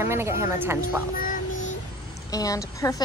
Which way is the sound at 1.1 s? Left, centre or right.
Left.